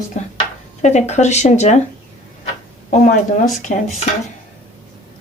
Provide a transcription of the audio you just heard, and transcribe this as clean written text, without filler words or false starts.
Zaten karışınca o maydanoz kendisini.